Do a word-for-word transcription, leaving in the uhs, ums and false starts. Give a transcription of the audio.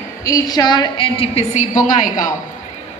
H R N T P C Bongaigaon.